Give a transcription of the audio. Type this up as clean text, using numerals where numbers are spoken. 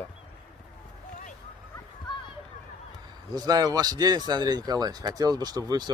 Ну, знаю ваши деятельность, Андрей Николаевич. Хотелось бы, чтобы вы все.